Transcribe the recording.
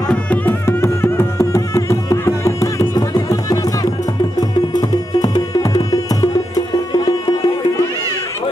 (no speech)